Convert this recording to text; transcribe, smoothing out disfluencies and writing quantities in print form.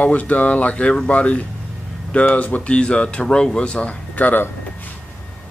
Always done like everybody does with these Terrovas. I got a